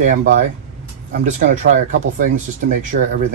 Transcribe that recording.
Standby. I'm just going to try a couple things just to make sure everything.